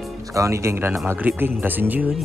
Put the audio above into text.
Sekarang ni geng dah nak maghrib geng, dah senja ni.